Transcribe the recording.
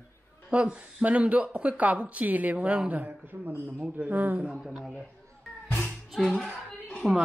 ꯍꯣꯏ, ꯃꯅꯝꯗꯣ ꯑꯩꯈꯣꯏ ꯀꯥꯕꯨꯛ ꯆꯦꯜꯂꯦꯕ ꯉꯔꯥꯡ ꯅꯨꯡꯗꯥꯡ꯫ ꯀꯩꯁꯨ ꯃꯅꯝ ꯅꯝꯍꯧꯗ꯭ꯔꯦ, ꯌꯥꯝ ꯇꯅꯥꯟ ꯇꯅꯥꯜꯂꯦ꯫ ꯁꯤ ꯑꯩꯈꯣꯏ ꯃꯥ꯫